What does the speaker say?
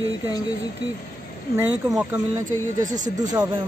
यही कहेंगे जी कि नए को मौका मिलना चाहिए, जैसे सिद्धू साहब हैं।